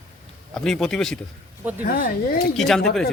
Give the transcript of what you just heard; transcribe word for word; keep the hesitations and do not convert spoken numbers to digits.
আপনি কি প্রতিবেশী তো? হ্যাঁ। এই কি জানতে পেরেছেন?